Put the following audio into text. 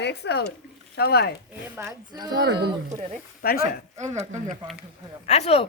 দেখছো সবাই পারিস আসো।